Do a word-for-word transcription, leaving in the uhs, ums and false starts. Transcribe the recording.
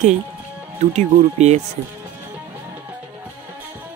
দুটি গরু পেয়েছে।